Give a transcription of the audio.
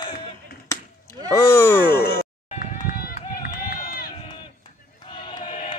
Oh.